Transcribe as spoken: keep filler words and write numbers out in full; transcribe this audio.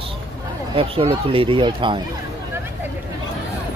Absolutely real time.